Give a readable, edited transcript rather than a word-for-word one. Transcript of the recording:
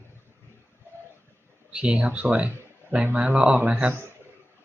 โอเคครับสวย แรงม้าเราออกแล้วครับ